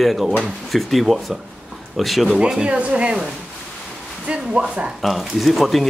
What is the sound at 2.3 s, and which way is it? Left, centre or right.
Speech, centre.